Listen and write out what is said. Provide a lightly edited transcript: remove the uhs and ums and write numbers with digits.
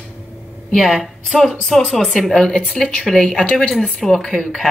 Yeah, so simple. It's literally, I do it in the slow cooker.